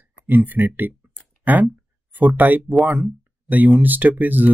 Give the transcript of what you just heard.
infinity. And for type 1, the unit step is